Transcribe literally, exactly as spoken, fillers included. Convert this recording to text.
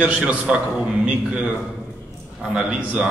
Și eu să fac o mică analiză.